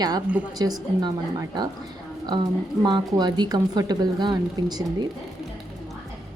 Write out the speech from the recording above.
Cab book చేసుకున్నామన్నమాట. మాకు అది కంఫర్టబుల్గా అనిపించింది.